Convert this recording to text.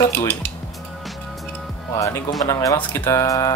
Gue ini. Wah, ini gue menang lelang sekitar.